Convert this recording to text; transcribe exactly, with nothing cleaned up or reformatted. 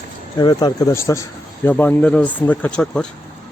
Evet arkadaşlar, yabaniler arasında kaçak var.